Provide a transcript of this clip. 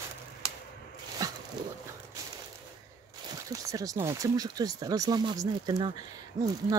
Ах, холодно. А хто ж це розламав? Це може хтось розламав, знаєте, на